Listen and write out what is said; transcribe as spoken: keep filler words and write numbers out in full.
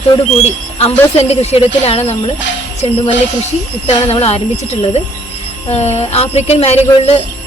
കൂടി അമ്പത് സെൻറ്റ് കൃഷിയിടത്തിലാണ് നമ്മൾ ചെണ്ടുമല്ലി കൃഷി ഇത്തവണ നമ്മൾ ആരംഭിച്ചിട്ടുള്ളത്. ആഹ് ആഫ്രിക്കൻ മാരിഗോൾഡ്.